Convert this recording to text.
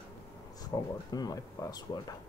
Forgotten my password.